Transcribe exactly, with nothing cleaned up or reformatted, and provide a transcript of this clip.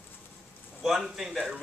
One thing that